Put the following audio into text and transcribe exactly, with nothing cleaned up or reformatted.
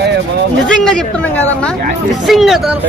నిజంగా చెప్తున్నాం కదన్నా, నిజంగా.